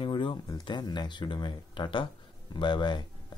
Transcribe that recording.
Video, मिलते हैं next video में। Tata bye bye.